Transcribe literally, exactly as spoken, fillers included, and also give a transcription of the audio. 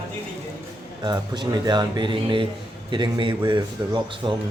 Uh, pushing me down, beating me, hitting me with the rocks from.